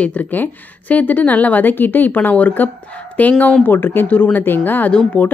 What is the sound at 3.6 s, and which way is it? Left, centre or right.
A woman's voice, left.